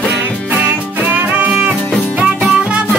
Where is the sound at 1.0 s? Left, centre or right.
Right.